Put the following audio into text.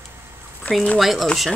Creamy white lotion.